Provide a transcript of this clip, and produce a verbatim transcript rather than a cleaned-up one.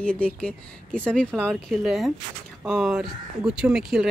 ये देख के कि सभी फ्लावर खिल रहे हैं और गुच्छों में खिल रहे हैं।